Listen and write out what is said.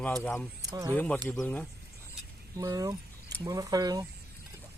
มาทำมีทั้งหมดกี่บึงนะ มือบึงนครินทร์